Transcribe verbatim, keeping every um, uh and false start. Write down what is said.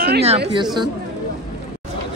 Sen ne yapıyorsun?